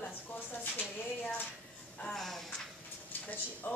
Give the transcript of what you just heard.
Las cosas que ella, that she.